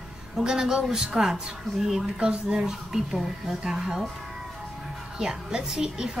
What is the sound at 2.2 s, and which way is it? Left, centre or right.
Speech, right.